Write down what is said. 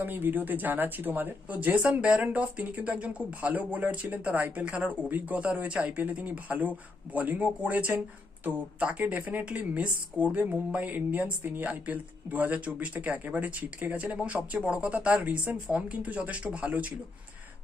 আমি এই ভিডিওতে জানাচ্ছি তোমাদের। তো জেসন বেহরেনডর্ফ তিনি কিন্তু একজন খুব ভালো বোলার ছিলেন, তার আইপিএল খেলার অভিজ্ঞতা রয়েছে, আইপিএলে তিনি ভালো বোলিংও করেছেন। তো তাকে ডেফিনেটলি মিস করবে মুম্বাই ইন্ডিয়ান্স। তিনি আইপিএল 2024 থেকে একেবারে ছিটকে গেছেন এবং সবচেয়ে বড় কথা তার রিসেন্ট ফর্ম কিন্তু যথেষ্ট ভালো ছিল।